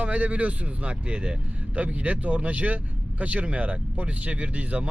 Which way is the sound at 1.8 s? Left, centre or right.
Right.